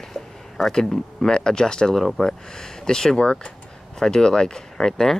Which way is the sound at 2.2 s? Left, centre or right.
Centre.